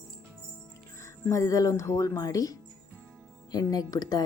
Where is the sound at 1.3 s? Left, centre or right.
Left.